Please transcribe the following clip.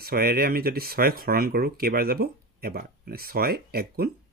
6ৰে আমি যদি 6 হৰণ কৰোঁ, কেইবাৰ যাব? এবাৰ। মানে 6 এক গুণ।